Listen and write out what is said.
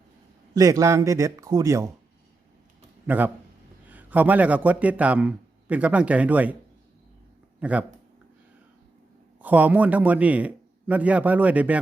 เลขล่างเด็ดๆคู่เดียวนะครับ เข้ามาแล้วก็กดติดตามเป็นกำลังใจให้ด้วยนะครับ ข้อมูลทั้งหมดนี้นนทิยาพารวยได้แบ่ง